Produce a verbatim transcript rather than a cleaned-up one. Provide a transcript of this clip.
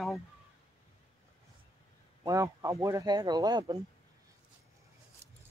Well, I would have had eleven.